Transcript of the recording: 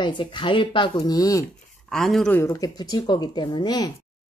이제 가을 바구니 안으로 이렇게 붙일 거기 때문에.